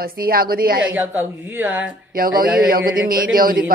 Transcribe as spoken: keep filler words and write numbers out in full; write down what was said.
試下嗰啲啊。有嚿魚啊，有個魚，有嗰啲麵，有啲。